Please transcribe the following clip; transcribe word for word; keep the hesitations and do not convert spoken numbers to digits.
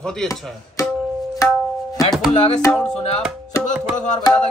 बहुत ही अच्छा है। हेडफोन लगा के साउंड सुने आप। शंभू थोड़ा सा और बजा।